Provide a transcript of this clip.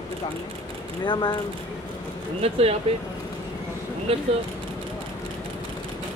Neha ma'am. Angad sir यहाँ पे, Angad sir.